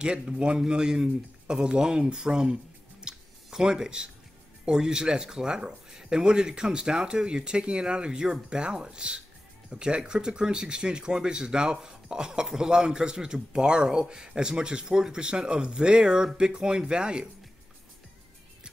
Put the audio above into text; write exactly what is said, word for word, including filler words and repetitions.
Get one million of a loan from Coinbase or use it as collateral. And what it comes down to, you're taking it out of your balance. Okay, cryptocurrency exchange Coinbase is now allowing customers to borrow as much as forty percent of their Bitcoin value.